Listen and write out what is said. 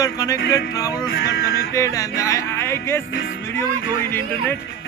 Got connected, travelers got connected, and I guess this video will go in internet.